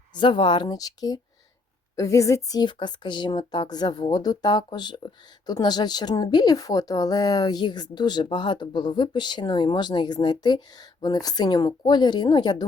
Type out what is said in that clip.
Заварнички, візитівка, скажімо так, заводу також. Тут, на жаль, чорно-білі фото, але їх дуже багато було випущено і можна їх знайти. Вони в синьому кольорі. Ну, я думаю,